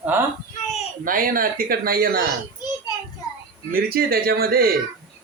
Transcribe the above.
हा, नाही आहे ना, तिखट नाही आहे ना. मिरची आहे त्याच्यामध्ये.